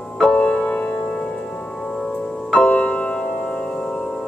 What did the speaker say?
(no speech)